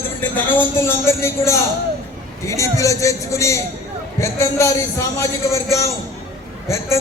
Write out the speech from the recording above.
ధనవంతులందరినీ కూడా టీడీపీలో చేర్చుకుని పెత్తందారి సామాజిక వర్గం.